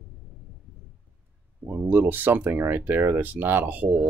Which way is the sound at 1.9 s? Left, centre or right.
Right.